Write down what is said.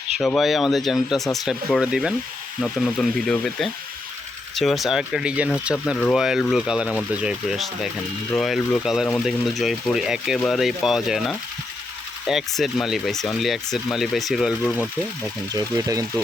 সবাই আমাদের চ্যানেলটা সাবস্ক্রাইব করে দিবেন নতুন নতুন ভিডিও পেতে। আরেকটা ডিজাইন হচ্ছে আপনার রয়্যাল ব্লু কালারের মধ্যে জয়পুরি আসছে। দেখেন, রয়্যাল ব্লু কালারের মধ্যে কিন্তু জয়পুরি একেবারেই পাওয়া যায় না। এক সেট মালি পাইছি, অনলি এক সেট মালি পাইছি রয়্যাল ব্লুর মধ্যে। দেখেন জয়পুরিটা কিন্তু।